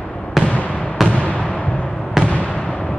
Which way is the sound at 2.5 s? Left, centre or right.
Left.